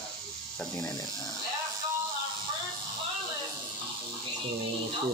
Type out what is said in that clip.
Something like that. So,